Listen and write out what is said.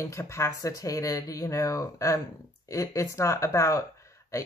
incapacitated, you know, it's not about,